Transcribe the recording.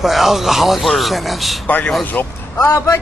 By Alcoholics Anonymous. Backing us up. Oh,